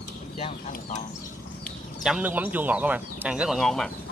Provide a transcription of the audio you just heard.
Chấm nước mắm chua ngọt các bạn, ăn rất là ngon mà.